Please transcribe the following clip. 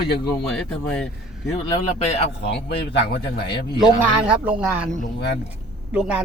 ยังงงว่าเอ๊ะทำไมแล้วเราไปเอาของไปสั่งมาจากไหนอะพี่ โรงงานครับโรงงาน โรงงาน โรงงาน